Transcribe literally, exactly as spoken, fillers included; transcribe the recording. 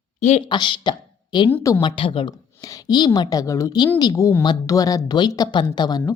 A ಅಷ್ಟ ಎಂಟು ಮಠಗಳು. ಈ ಮಠಗಳು ಇಂದಿಗೂ ಮಧ್ವರ ದ್ವೈತ ಪಂಥವನ್ನು.